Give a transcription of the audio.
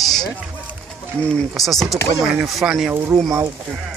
Kwa sasa tuko maeneo fulani ya Huruma huku.